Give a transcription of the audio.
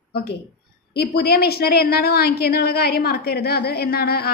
Okay, ഈ പുതിയ machinery എന്നാണ് വാങ്ങിക്കുക എന്നുള്ള കാര്യം മറക്കരുത്. അത് എന്നാണ്?